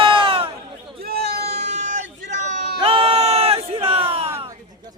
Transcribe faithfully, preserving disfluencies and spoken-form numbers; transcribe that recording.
Joy Shriram.